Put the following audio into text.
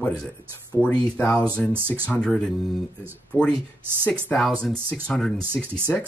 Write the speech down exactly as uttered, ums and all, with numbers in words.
What is it? It's forty thousand six hundred and forty-six thousand six hundred sixty-six.